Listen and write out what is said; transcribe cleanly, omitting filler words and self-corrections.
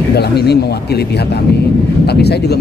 Dalam ini mewakili pihak kami, tapi saya juga.